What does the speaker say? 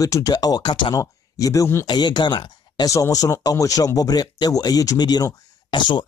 Bɛto dwa ɛwɔ Qatar no, yɛbɛhu ɛyɛ Ghana ɛsɛ ɔmo so no ɔmo kyerɛ ɔmo bɔberɛ ɛwɔ ɛyɛ dwumadie no ɛso.